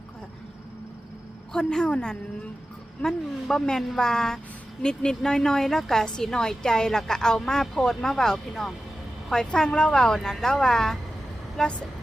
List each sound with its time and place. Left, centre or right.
1.5 s a woman's voice: centre
3.5 s a woman's voice: centre